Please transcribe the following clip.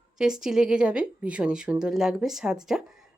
Tasty লেগে যাবে, ভীষণই সুন্দর লাগবে স্বাদটা।